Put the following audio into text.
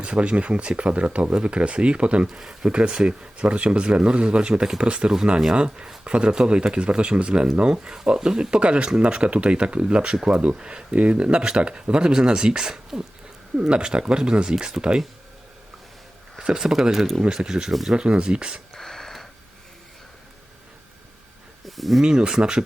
Rysowaliśmy funkcje kwadratowe, wykresy ich, potem wykresy z wartością bezwzględną. Rozwiązywaliśmy takie proste równania kwadratowe i takie z wartością bezwzględną. O, pokażesz na przykład tutaj tak dla przykładu. Napisz tak, wartość bezwzględna z x. Napisz tak, wartość bezwzględna z x tutaj. Chcę pokazać, że umiesz takie rzeczy robić. Wartość bezwzględna z x minus na przykład.